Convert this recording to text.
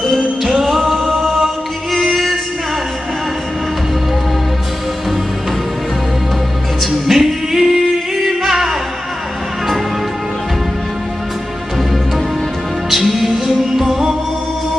The darkest night, it's a million miles to the morning.